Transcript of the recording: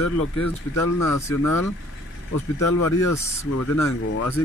Lo que es Hospital Nacional, Hospital Barillas, Huehuetenango. Así.